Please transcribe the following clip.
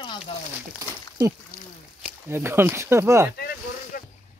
1 ঘন্টা বা।